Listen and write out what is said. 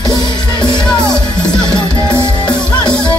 Incendiou, sanfoneiro,